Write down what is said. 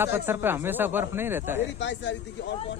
पत्थर पे हमेशा बर्फ नहीं रहता है।